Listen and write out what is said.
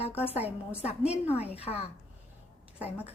แล้วก็ใส่หมูสับนิดหน่อยค่ะ ใส่มะเขือ